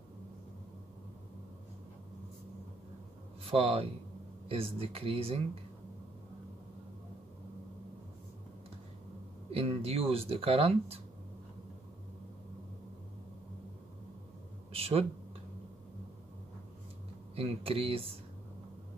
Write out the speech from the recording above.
Phi is decreasing, induced current should increase.